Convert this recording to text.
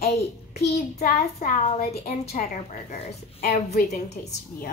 Ate pizza, salad, and cheddar burgers. Everything tasted yummy.